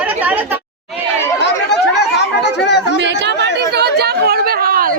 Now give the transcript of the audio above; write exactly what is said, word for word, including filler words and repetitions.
Makeup artist যা করবে হাল।